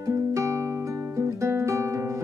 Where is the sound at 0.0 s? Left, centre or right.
Right.